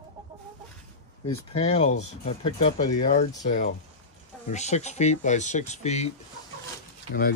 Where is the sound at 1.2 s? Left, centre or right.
Centre.